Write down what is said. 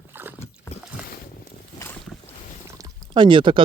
А ні, така.